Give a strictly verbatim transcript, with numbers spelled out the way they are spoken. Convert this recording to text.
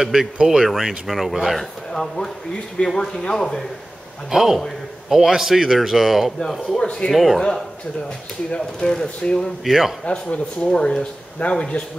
That big pulley arrangement over there. Uh, work, it used to be a working elevator. A Oh, dumbwaiter. oh, I see. There's a The floor is hammered floor. up to the, see that up there, the ceiling? Yeah. That's where the floor is. Now we just